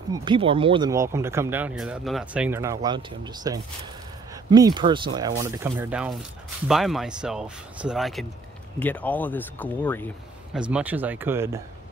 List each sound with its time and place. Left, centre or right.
0.1 s speech: centre
10.5 s speech: centre